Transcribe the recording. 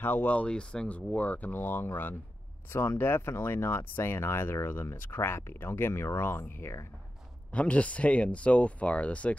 How well these things work in the long run. So I'm definitely not saying either of them is crappy. Don't get me wrong here. I'm just saying so far the 6